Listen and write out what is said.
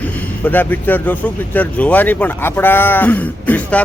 બધા પિક્ચર જોશું. પિક્ચર જોવાની પણ આપણા વિસ્તાર.